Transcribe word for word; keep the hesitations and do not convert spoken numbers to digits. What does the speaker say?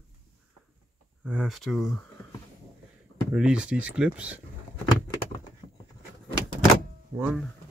I have to release these clips. One.